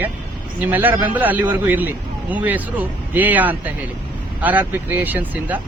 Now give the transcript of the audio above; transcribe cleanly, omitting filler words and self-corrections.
ನಿಮ್ಮೆಲ್ಲರ ಬೆಂಬಲ ಅಲ್ಲಿವರೆಗೂ ಇರಲಿ. ಮೂವಿ ಹೆಸರು ಧ್ಯೇಯ ಅಂತ ಹೇಳಿ, RRP creations ಇಂದ.